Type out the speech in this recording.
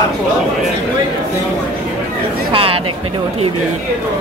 พาเด็กไปดูทีวี